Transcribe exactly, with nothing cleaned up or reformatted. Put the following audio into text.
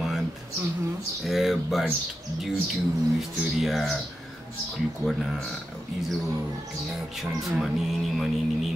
Month. Eh, but due to historia kulikuwa na hizo elections, manini manini nini.